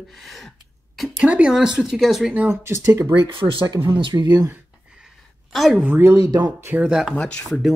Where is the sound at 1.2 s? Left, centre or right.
Centre.